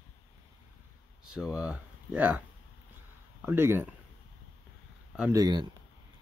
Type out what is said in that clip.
So, yeah, I'm digging it. I'm digging it.